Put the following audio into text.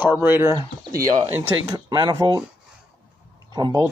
Carburetor, the intake manifold on both.